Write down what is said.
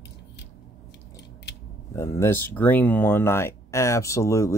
And this green one I absolutely